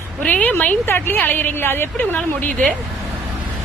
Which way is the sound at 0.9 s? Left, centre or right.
Left.